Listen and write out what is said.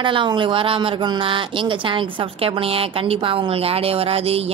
ஆடெல்லாம் உங்களுக்கு வராமல் இருக்கணும்னா எங்கள் சேனலுக்கு சப்ஸ்கிரைப் பண்ணுங்க. கண்டிப்பாக உங்களுக்கு ஆடே வராது.